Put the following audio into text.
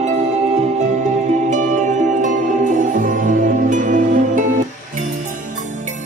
(no speech)